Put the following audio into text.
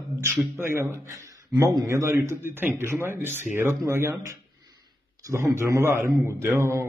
Slutt med de greiene der. Mange der ute, de tenker som deg. De ser at noe er gærent. Så det handler om å være modig og.